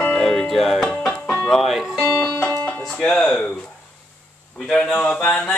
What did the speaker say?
There we go. Right, let's go. We don't know our band name.